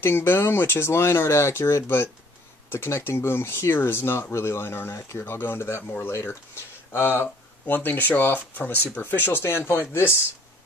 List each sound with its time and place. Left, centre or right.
0.0 s speech: left